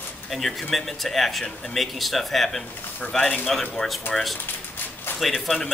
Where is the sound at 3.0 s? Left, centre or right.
Left.